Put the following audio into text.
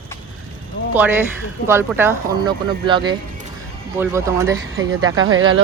পরে গল্পটা অন্য কোনো ব্লগে বলবো তোমাদের। এই যে দেখা হয়ে গেল।